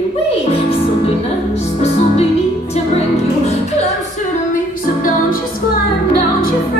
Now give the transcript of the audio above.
Wee! This'll be nice, this'll be neat to bring you closer to me. So don't you squirm, don't you fret.